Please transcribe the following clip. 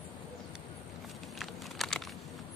(no speech)